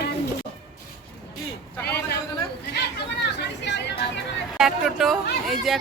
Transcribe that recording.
এক টোটো, এই যে।